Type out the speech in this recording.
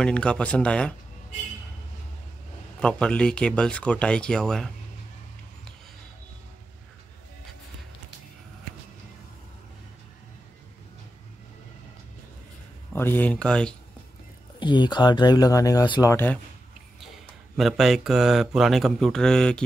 इनका पसंद आया, प्रॉपरली केबल्स को टाई किया हुआ है। और ये इनका एक हार्ड ड्राइव लगाने का स्लॉट है। मेरे पास एक पुराने कंप्यूटर की।